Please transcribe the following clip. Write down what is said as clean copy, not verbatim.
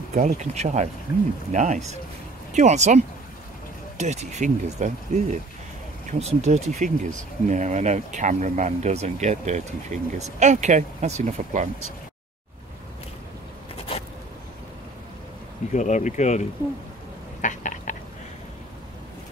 Garlic and chive. Nice. Do you want some? Dirty fingers, though. Ew. Do you want some dirty fingers? No, I know cameraman doesn't get dirty fingers. Okay, that's enough of plants. You got that recorded?